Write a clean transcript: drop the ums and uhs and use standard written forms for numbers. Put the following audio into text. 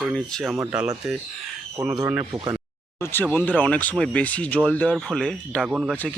করে নিচ্ছি আমার ডালাতে কোনো ধরনের পোকা নেই। হচ্ছে বন্ধুরা, অনেক সময় বেশি জল দেওয়ার ফলে ড্রাগন গাছে।